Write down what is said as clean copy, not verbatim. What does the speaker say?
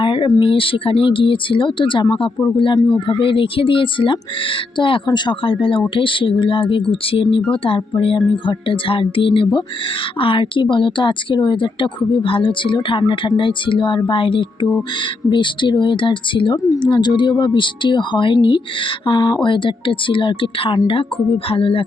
আর মেয়ে সেখানেই গিয়েছিল, তো জামা কাপড়গুলো আমি ওভাবেই রেখে দিয়েছিলাম। তো এখন সকালবেলা উঠে সেগুলো আগে গুছিয়ে নিব, তারপরে আমি ঘরটা ঝাড় দিয়ে নেব। আর কি বলতো, আজকের ওয়েদারটা খুবই ভালো ছিল, ঠান্ডা ঠান্ডাই ছিল, আর বাইরে একটু বৃষ্টির ওয়েদার ছিল, যদিও বা বৃষ্টি হয়নি, ওয়েদারটা ছিল আর কি ঠান্ডা, খুবই ভালো।